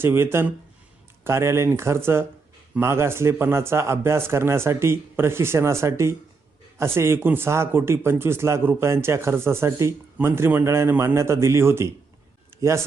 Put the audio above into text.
वेतन, कार्यालयीन खर्च, मागासलेपणाचा अभ्यास करण्यासाठी प्रशिक्षणासाठी असे एकूण 6 कोटी 25 लाख रुपयांच्या खर्चासाठी मंत्रिमंडळाने मान्यता दिली होती. या.